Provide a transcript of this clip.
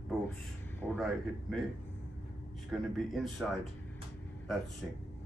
Boats, Odai hit me. It's going to be inside that thing.